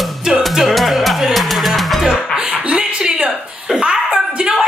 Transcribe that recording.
Literally, look. Do you know what?